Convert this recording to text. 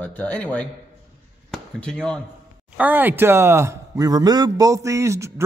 But anyway, continue on. All right, we removed both these.